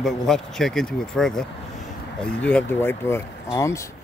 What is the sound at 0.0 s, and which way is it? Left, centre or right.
Speech, centre.